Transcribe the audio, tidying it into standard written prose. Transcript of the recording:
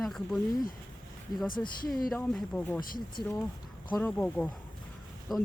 그분이 이것을 실험해보고 실제로 걸어보고 또.